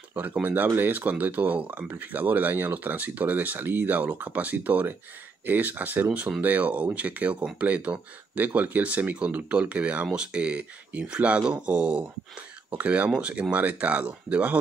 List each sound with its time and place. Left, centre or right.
0.1 s speech: right